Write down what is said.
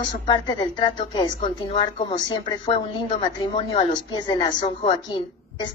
Su parte del trato, que es continuar como siempre fue un lindo matrimonio a los pies de Naasón Joaquín.